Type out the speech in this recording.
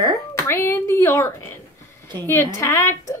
Randy Orton. He attacked